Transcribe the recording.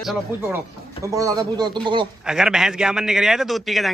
चलो पूछ पकड़ो, तुम पकड़ो दादा, पूछ पकड़ो, तुम पकड़ो। अगर भैंस ज्ञान निकल जाए तो दूध पी के जाएंगे।